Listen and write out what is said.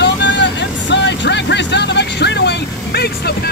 On the inside, drag race down the back straightaway, makes the pass.